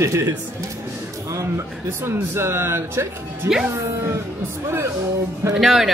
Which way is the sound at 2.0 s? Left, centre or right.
Right.